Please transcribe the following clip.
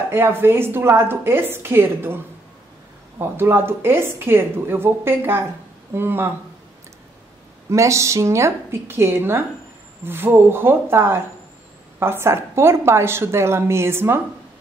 É a vez do lado esquerdo. Ó, do lado esquerdo, eu vou pegar uma mechinha pequena, vou rodar, passar por baixo dela mesma.